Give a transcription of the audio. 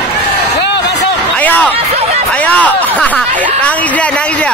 Ayo, ayo. Nangis dia, nangis dia.